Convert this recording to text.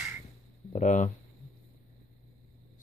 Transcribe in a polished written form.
But